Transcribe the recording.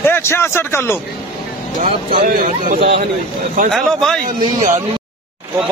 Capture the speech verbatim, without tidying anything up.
ए छियासठ कर लो। हेलो भाई। नहीं यार। तो।